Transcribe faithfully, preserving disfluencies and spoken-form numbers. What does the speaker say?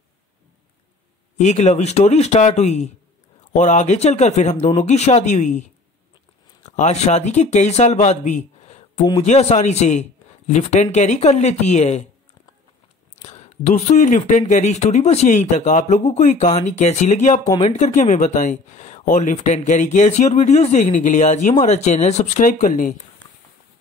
एक love story start हुई और आगे चलकर फिर हम दोनों की शादी हुई। आज शादी के कई साल बाद भी वो मुझे आसानी से lift and carry कर लेती है। दोस्तों, ये lift and carry story बस यहीं तक। आप लोगों को ये कहानी कैसी लगी आप कमेंट करके हमें बताएं और lift and carry की ऐसी और वीडियोस देखने के लिए आज ही हमारा चैनल सब्सक्राइब कर लें।